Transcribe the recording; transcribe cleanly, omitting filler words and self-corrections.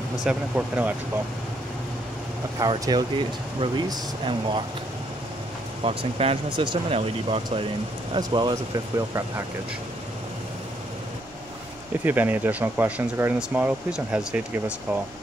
With 7 and 4-pin electrical, a power tailgate release and lock, BoxLink management system, and LED box lighting, as well as a fifth wheel prep package. If you have any additional questions regarding this model, please don't hesitate to give us a call.